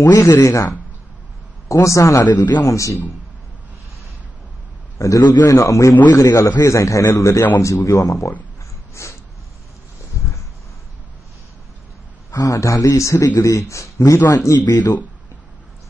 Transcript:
မွေးကလေးကကွမ်းစားလာတဲ့လူတယောက်မှမရှိဘူး။ဒီလိုပြောရင်တော့အမေမွေးကလေးကလက်ဖက်ဆိုင်ထိုင်တဲ့လူလည်းတယောက်မှမရှိဘူးပြောရမှာပေါ့။ဟာဒါလေးဆေးလိပ်ကလေးမီးသွားညှိပေးလို့။